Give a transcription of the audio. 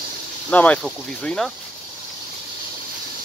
N-am mai făcut vizuina.